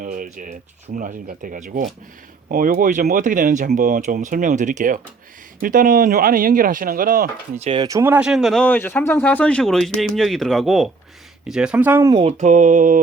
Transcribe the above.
이제 주문하신 것 같아 가지고 요거 이제 뭐 어떻게 되는지 한번 좀 설명을 드릴게요. 일단은 요 안에 연결하시는 거는 이제 주문하시는 거는 이제 삼상 사선식으로 입력이 들어가고, 이제 삼상 모터.